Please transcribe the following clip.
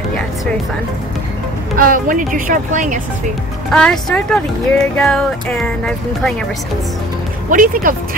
Yeah, it's very fun. When did you start playing SSV? I started about a year ago, and I've been playing ever since. What do you think of